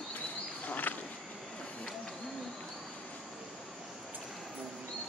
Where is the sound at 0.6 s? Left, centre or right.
Left.